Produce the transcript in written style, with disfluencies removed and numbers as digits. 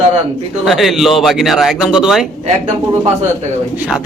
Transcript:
দাঁড়ান, পিতল। এই ল বাগিনারা একদম কত ভাই? একদম পড়বে 5000 টাকা ভাই। সাথে।